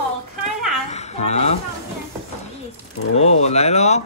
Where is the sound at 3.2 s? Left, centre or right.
Centre.